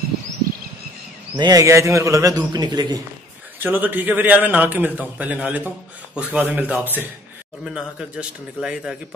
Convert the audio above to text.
नहीं आएगी I think, मेरे को लग रहा है धूप ही निकलेगी। चलो तो ठीक है फिर यार, मैं नहा के मिलता हूँ, पहले नहा लेता हूँ उसके बाद मैं मिलता हूँ आपसे। और मैं नहा कर जस्ट निकला ही था कि।